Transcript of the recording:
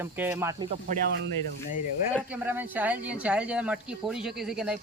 કેમ કે માટલી તો ફોડ્યાવાનું નહીં રહ્યું. નહીં રે. કેમેરામેન સાહિલજી અને સાહિલજી મટકી ફોડી શકે છે કે નહીં?